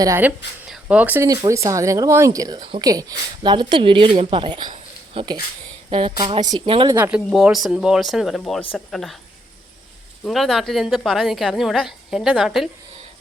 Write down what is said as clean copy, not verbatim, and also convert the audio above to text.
ആരും ഓക്സിജനിൽ പോയി സാധനങ്ങൾ വാങ്ങിക്കരുത്. ഓക്കെ, അത് അടുത്ത വീഡിയോയിൽ ഞാൻ പറയാം. ഓക്കെ, കാശി ഞങ്ങളുടെ നാട്ടിൽ ബോൾസൺ എന്ന് പറയും. ബോൾസൺ കണ്ട, നിങ്ങളുടെ നാട്ടിൽ എന്ത് പറയാൻ എനിക്ക് അറിഞ്ഞുകൂടാ. എന്റെ നാട്ടിൽ